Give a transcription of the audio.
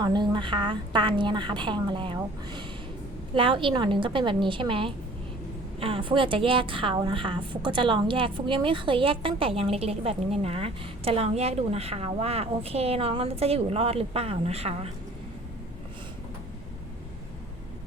อนึงนะคะ ตาเนี้ยนะคะ แทงมาแล้ว แล้วอีกหน่อนึงก็เป็นแบบนี้ใช่ไหม ฟุกอยากจะแยกเขานะคะ ฟุกก็จะลองแยก ฟุกยังไม่เคยแยกตั้งแต่ยังเล็ก ๆ แบบนี้เลยนะ จะลองแยกดูนะคะว่าโอเคน้องจะอยู่รอดหรือเปล่านะคะ